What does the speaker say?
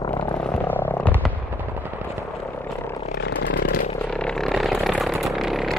(no speech)